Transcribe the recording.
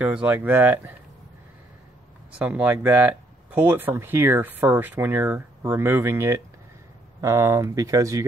Goes like that, something like that. Pull it from here first when you're removing it, because you